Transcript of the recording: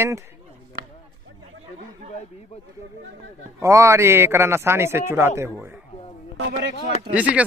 और ये एक रन आसानी से चुराते हुए। इसी के।